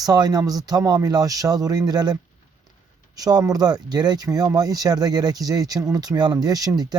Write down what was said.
Sağ aynamızı tamamıyla aşağı doğru indirelim. Şu an burada gerekmiyor ama içeride gerekeceği için unutmayalım diye şimdilikten.